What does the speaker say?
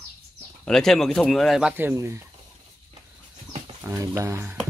Lấy thêm một cái thùng nữa đây, bắt thêm này. 2, 3.